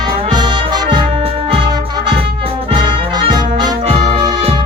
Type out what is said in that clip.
(no speech)